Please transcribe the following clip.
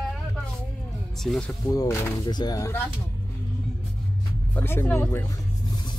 Si no se pudo, aunque sea. Parece mi huevo.